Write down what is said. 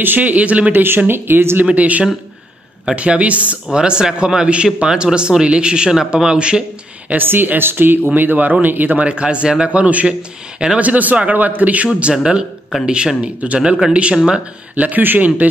છે એજ લિમિટેશનની. એજ લિમિટેશન 28 વર્ષ રાખવામાં આવી છે. 5 વર્ષનું રિલેક્સેશન આપવામાં આવશે એસસી, એસટી ઉમેદવારોને, એ તમારે ખાસ ધ્યાન રાખવાનું છે. એના પછી દોસ્તો, આગળ વાત કરીશું જનરલ કન્ડિશનની. તો જનરલ કન્ડિશનમાં લખ્યું છે.